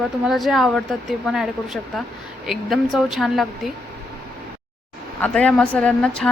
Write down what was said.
तुम्हाला जे आवडतात ते पण ॲड करू शकता. एकदम चव छान लागते. आता या मसाल्यांना छान.